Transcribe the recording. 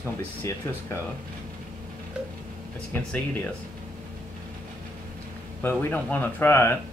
It's going to be citrus color. As you can see, it is. But we don't want to try it.